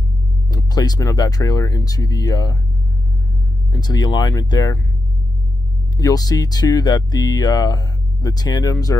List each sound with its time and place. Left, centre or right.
0.5 s speech: centre
3.7 s speech: centre
5.9 s speech: centre